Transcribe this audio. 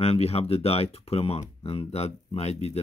And we have the die to put them on, and that might be the